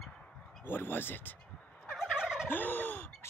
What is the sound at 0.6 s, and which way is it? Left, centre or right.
Speech, left.